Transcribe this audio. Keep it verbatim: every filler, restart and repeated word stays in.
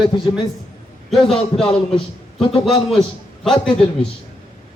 Yöneticimiz gözaltına alınmış, tutuklanmış, katledilmiş.